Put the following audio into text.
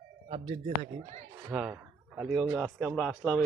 Update দিয়ে থাকি। হ্যাঁ, কালীগঙ্গা আজকে আমরা আসলাম।